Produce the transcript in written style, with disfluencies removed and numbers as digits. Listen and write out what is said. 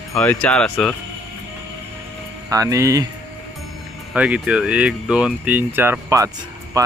हय चार असत. आणि हय किती? एक, दोन, तीन, चार, पाच. पाच.